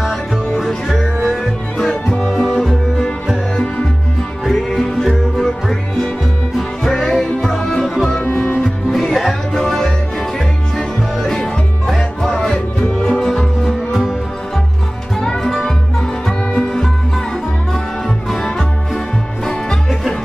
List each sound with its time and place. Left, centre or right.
0.1 s music: centre
2.3 s music: centre
4.5 s music: centre
6.8 s music: centre
8.1 s music: left
8.9 s music: centre; by 13.2 s left
13.2 s music: centre
15.1 s music: centre
18.3 s music: centre